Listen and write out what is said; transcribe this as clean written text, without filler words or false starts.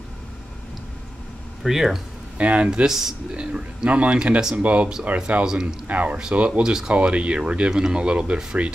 Per year. And this normal incandescent bulbs are 1,000 hours, so we'll just call it a year. We're giving them a little bit of free